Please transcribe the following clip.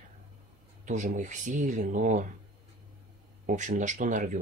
Тоже мы их сеяли, но, в общем, на что нарвем.